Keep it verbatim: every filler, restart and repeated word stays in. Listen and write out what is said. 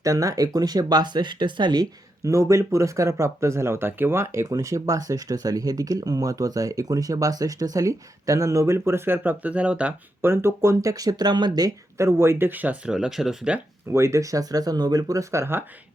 त्यांना एकोणीसशे बासष्ट साली नोबेल पुरस्कार प्राप्त झाला होता. किंवा एकोणीसशे बासष्ट साली, हे देखील महत्त्वाचं आहे. एकोणीसशे बासष्ट साली त्यांना नोबेल पुरस्कार प्राप्त झाला होता, परंतु कोणत्या क्षेत्रामध्ये? तर वैद्यकशास्त्र. लक्षात असू द्या, वैद्यकशास्त्राचा नोबेल पुरस्कार हा.